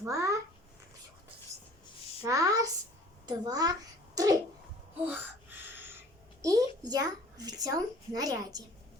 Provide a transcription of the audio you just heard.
Два. Раз, два, три. Ох. І я в цьому наряді.